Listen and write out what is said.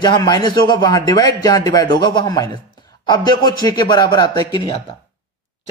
जहां माइनस होगा वहां डिवाइड, जहां डिवाइड होगा वहां माइनस। अब देखो 6 के बराबर आता है कि नहीं आता।